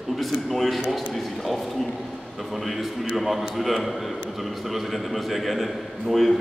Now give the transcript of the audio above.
Und es sind neue Chancen, die sich auftun. Davon redest du, lieber Markus Söder, unser Ministerpräsident, immer sehr gerne. Neue